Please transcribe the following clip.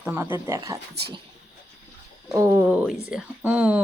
তোমাদের দেখাচ্ছি। ওই যে।